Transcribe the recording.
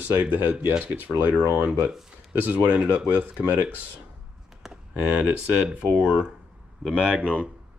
Save the head gaskets for later on, but this is what I ended up with, Cometic. And it said for the Magnum,